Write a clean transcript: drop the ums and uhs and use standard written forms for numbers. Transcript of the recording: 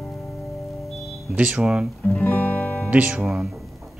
This one, this one.